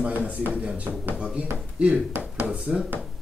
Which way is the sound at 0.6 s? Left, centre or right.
Right.